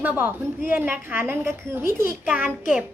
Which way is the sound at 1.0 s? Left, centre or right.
Right.